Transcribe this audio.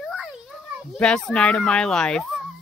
Best night of my life.